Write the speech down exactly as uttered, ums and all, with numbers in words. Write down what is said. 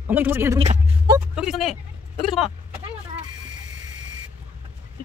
엉덩이 두 모습 얘는 누굽니까? 어? 여기도 있었네. 여기도 줘봐.